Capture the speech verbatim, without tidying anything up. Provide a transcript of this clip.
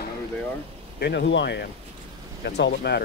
Know who they are? They know who I am. That's all that matters.